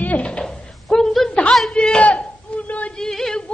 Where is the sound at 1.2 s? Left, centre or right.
Centre.